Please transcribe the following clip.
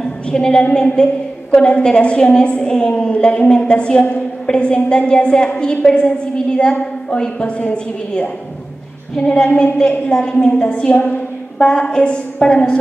Generalmente con alteraciones en la alimentación presentan ya sea hipersensibilidad o hiposensibilidad. Generalmente la alimentación es para nosotros.